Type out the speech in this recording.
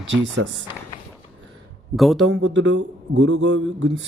Jesus. Gautama బుద్ధుడు, గురు గోవింద్.